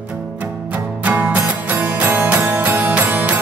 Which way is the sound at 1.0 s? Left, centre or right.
Right.